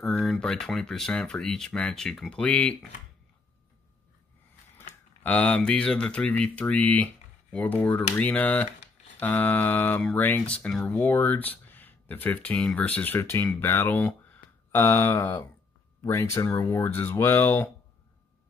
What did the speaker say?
Earned by 20% for each match you complete. These are the 3v3 Warlord Arena ranks and rewards. The 15 versus 15 battle ranks and rewards as well.